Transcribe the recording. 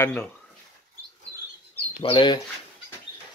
No. Vale.